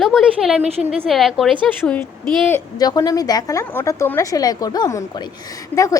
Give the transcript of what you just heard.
বলে সেলাই মেশিন দিয়ে সেলাই করেছি, আর সুই দিয়ে যখন আমি দেখালাম ওটা তোমরা সেলাই করবে অমন করেই। দেখো।